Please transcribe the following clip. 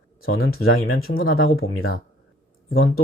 저는 2장이면 충분하다고 봅니다. 이건 또